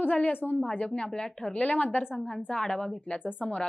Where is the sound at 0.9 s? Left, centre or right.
Left.